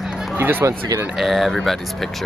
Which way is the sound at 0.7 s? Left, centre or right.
Right.